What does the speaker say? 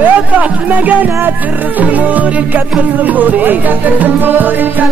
طاحت المكانات الرزق الموري الكافر زموري.